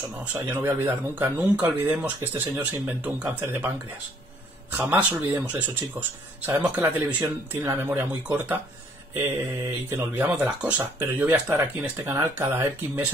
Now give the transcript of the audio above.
¿No? O sea, yo no voy a olvidar nunca, nunca olvidemos que este señor se inventó un cáncer de páncreas. Jamás olvidemos eso, chicos. Sabemos que la televisión tiene la memoria muy corta y que nos olvidamos de las cosas, pero yo voy a estar aquí en este canal cada X meses.